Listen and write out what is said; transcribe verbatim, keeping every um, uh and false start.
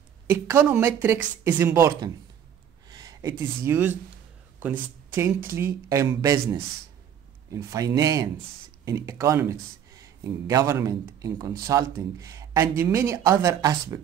Econometrics is important. It is used constantly in business, in finance, in economics, in government, in consulting, and in many other aspects.